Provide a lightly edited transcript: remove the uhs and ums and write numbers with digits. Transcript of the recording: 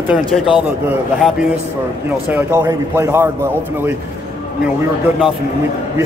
There and take all the happiness, or, you know, say like, oh, hey, we played hard, but ultimately, you know, we were good enough and we